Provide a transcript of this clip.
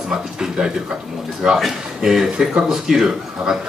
集まってきていただいているかと思うんですが、せっかくスキル上がっ